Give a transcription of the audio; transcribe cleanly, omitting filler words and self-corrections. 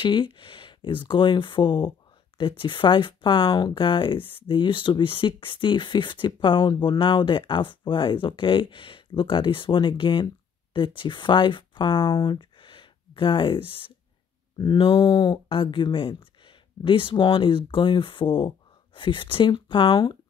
Is going for £35, guys. They used to be 60, £50, but now they're half price. Okay, look at this one again, £35, guys. No argument. This one is going for £15.